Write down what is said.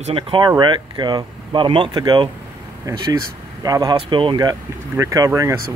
Was in a car wreck about a month ago, and she's out of the hospital and got recovering. I said,